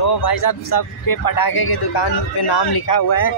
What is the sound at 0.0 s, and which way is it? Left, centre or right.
A man's voice, left.